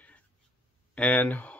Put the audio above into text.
And